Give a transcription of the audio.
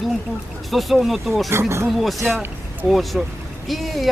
Думку стосовно того, що відбулося. От що. І